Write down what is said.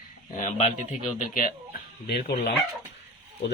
বালতি থেকে ওদেরকে বের করলাম।